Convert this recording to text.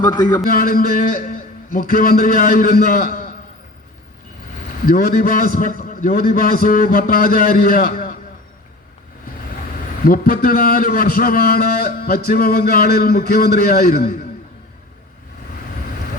സാമ്പത്തിക ബംഗാളിന്റെ മുഖ്യമന്ത്രിയായിരുന്ന ജ്യോതിബാസു ഭട്ടാചാര്യ 34 വർഷമാണ് പശ്ചിമ ബംഗാളിൽ മുഖ്യമന്ത്രിയായിരുന്നത്.